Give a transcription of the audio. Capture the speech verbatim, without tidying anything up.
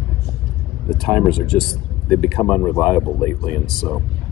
The timers are just, they've become unreliable lately, and so.